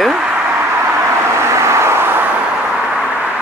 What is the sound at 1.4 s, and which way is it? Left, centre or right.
Vehicle, right.